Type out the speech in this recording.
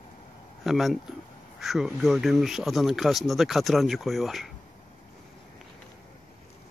Hemen şu gördüğümüz adanın karşısında da Katrancı Koyu var.